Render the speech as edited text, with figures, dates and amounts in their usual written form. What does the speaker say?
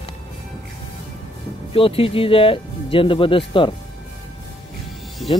चौथी चीज़ है जिंद बदस्तर। जिंद।